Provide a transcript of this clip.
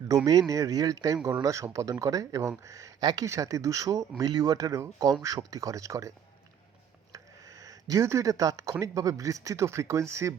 ডোমেইনে real time গণনা সম্পাদন করে এবং একই সাথে 200 মিলিওয়াটেরও কম শক্তি খরচ করে। যেহেতু এটা তাৎক্ষণিকভাবে বিস্তৃত ফ্রিকোয়েন্সি।